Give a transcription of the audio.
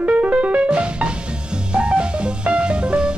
(no speech)